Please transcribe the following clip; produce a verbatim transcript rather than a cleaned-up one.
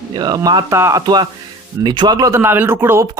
ಮಾತಾ ಅಥವಾ ನಿಜವಾಗ್ಲೂ ಅದನ್ನ ನಾವೆಲ್ಲರೂ ಕೂಡ ಒಪ್ಕೊ.